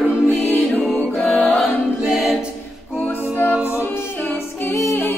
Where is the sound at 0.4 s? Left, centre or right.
Left.